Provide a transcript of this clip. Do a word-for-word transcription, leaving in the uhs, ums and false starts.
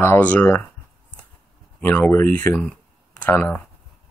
Browser, you know, where you can kind of